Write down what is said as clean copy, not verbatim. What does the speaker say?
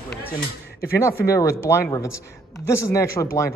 Rivets. And if you're not familiar with blind rivets, this is an actually blind.